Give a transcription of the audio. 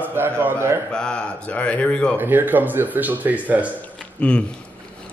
Back on there. Vibes. All right, here we go. And here comes the official taste test.